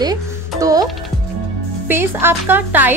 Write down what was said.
तो फेस आपका टाइट।